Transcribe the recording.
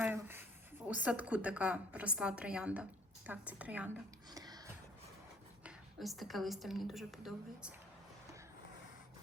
У садку така росла троянда. Так, це троянда. Ось таке листя мені дуже подобається.